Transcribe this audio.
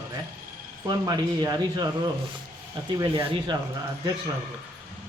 Phone ಮಾಡಿ ಹರೀಶ್ ಅವರು, ಅತ್ತಿಬೇಲಿ ಹರೀಶ್ ಅವರು ಅಧ್ಯಕ್ಷರವರು.